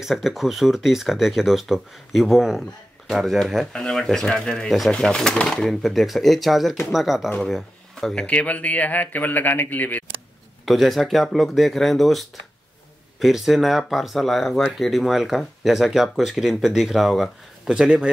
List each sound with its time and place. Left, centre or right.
0.0 s speech: centre
3.7 s speech: centre
10.6 s speech: centre